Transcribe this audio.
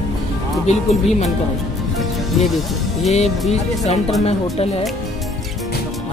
तो बिल्कुल भी मन करे। ये देखो, ये बीच सेंटर में होटल है।